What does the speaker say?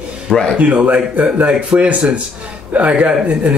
Right. You know, like for instance, I got an